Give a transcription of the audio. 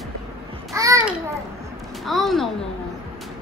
Oh no.